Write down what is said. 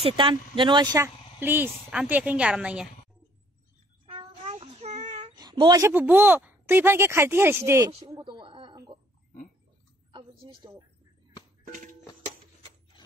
Sitan, jono waisa, please, amte khe aram nangya. Bo waisa bo, twi phan ke khaiti hari side. Abo jinis tongo.